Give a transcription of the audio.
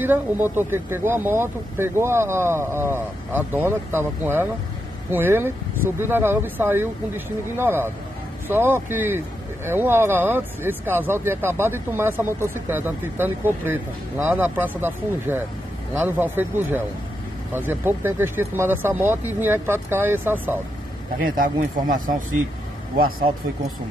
O motoqueiro pegou a moto, pegou a dona que estava com ela, com ele, subiu na garupa e saiu com destino ignorado. Só que uma hora antes, esse casal tinha acabado de tomar essa motocicleta, a Titânico Preta, lá na Praça da Fungé, lá no Valfredo Gurgel. Fazia pouco tempo que eles tinham tomado essa moto e vieram praticar esse assalto. Sargento, alguma informação se o assalto foi consumado?